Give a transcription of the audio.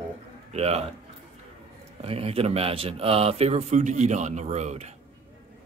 Yeah. I can imagine. Favorite food to eat on the road?